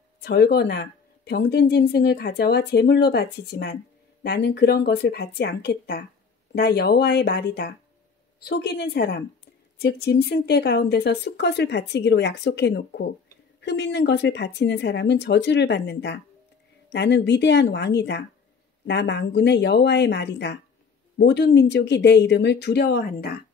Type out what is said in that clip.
절거나 병든 짐승을 가져와 제물로 바치지만 나는 그런 것을 받지 않겠다. 나 여호와의 말이다. 속이는 사람, 즉 짐승떼 가운데서 수컷을 바치기로 약속해놓고 흠 있는 것을 바치는 사람은 저주를 받는다. 나는 위대한 왕이다. 나 만군의 여호와의 말이다. 모든 민족이 내 이름을 두려워한다.